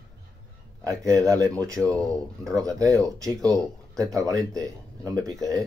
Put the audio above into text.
Hay que darle mucho roqueteo, chicos. ¿Qué tal, valiente? No me pique, ¿eh?